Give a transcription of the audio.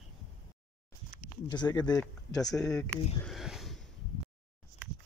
जैसे कि।